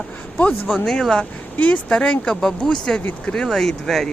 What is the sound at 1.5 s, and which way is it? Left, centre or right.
Speech, left.